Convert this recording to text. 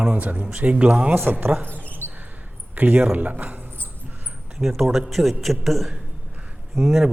കാണുവാൻ സാധിക്കും. പക്ഷേ ഈ ഗ്ലാസ് അത്ര ക്ലിയർ അല്ല. ഇങ്ങനെ തുടച്ച് വെച്ചിട്ട് ഇങ്ങനെ.